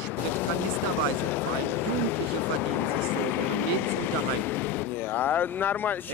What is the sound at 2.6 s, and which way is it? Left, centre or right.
Speech, left.